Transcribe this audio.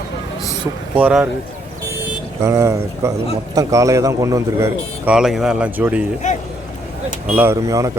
சூப்பராக இருக்குது. மொத்தம் காளையை தான் கொண்டு வந்திருக்காரு. காளைங்க தான் எல்லாம் ஜோடி. நல்லா அருமையான.